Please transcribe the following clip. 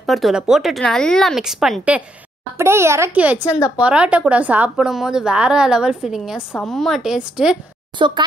Pepper தூளை போட்டுட்டு நல்லா மிக்ஸ் பண்ணிட்டு அப்படியே இறக்கி வச்சு அந்த பரோட்டா கூட சாப்பிடும் போது வேறு லெவல் ஃபீலிங்க, செம்ம டேஸ்ட்டு. ஸோ.